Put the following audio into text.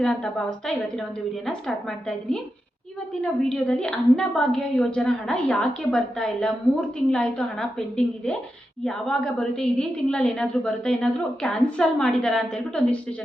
ಅಂತ ಭಾವಿಸ್ತಾ ಇವತ್ತಿನ ಒಂದು ವಿಡಿಯೋನ ಸ್ಟಾರ್ಟ್ ಮಾಡ್ತಾ ಇದ್ದೀನಿ. ಇವತ್ತಿನ ವಿಡಿಯೋದಲ್ಲಿ ಅನ್ನಭಾಗ್ಯ ಯೋಜನಾ ಹಣ ಯಾಕೆ ಬರ್ತಾ ಇಲ್ಲ, 3 ತಿಂಗಳಾಯಿತು ಹಣ ಪೆಂಡಿಂಗ್ ಇದೆ, ಯಾವಾಗ ಬರುತ್ತೆ, ಇದೇ ತಿಂಗಳಲ್ಲಿ ಏನಾದರೂ ಬರುತ್ತಾ, ಏನಾದರೂ ಕ್ಯಾನ್ಸಲ್ ಮಾಡಿದಾರಾ ಅಂತ ಹೇಳ್ಬಿಟ್ಟು ಒಂದಿಷ್ಟು ಜನ.